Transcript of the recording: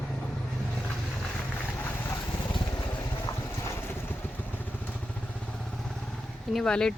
ഇനി വല.